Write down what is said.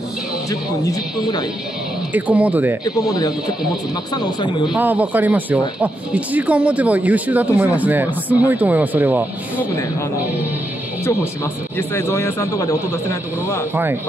10分、20分ぐらい。エコモードで。エコモードでやると結構持つ。まあ、草の大きさにもよる。ああ、わかりますよ。はい。あ、1時間持てば優秀だと思いますね。すごいと思います、それは。すごくね、重宝します。実際、造園屋さんとかで音出せないところは、